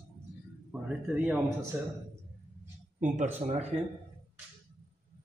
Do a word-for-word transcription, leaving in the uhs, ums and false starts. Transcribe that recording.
Bueno, en este día vamos a hacer un personaje.